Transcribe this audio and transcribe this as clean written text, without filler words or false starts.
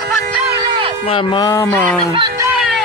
My mama.